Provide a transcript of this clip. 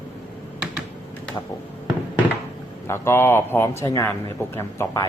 ครับผม แล้วก็พร้อมใช้งานในโปรแกรมต่อไป